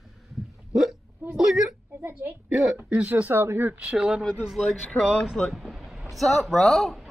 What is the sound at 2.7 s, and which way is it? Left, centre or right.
Speech, centre.